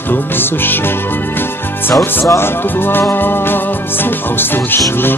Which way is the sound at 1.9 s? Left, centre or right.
Left.